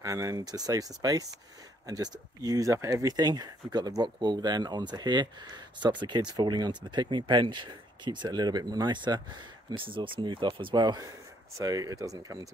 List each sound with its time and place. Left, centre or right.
0.0 s speech: centre